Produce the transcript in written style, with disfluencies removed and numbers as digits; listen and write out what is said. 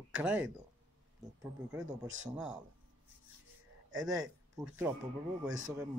Credo, del proprio credo personale. Ed è purtroppo proprio questo che